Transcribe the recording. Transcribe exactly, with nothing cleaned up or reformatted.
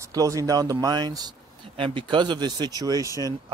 Closing down the mines. And because of this situation,